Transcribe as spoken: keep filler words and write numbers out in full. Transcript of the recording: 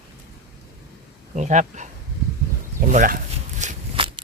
นี่ครับ เห็นบ่ล่ะ